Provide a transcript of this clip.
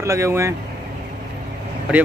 लगे हुए हैं। और ये।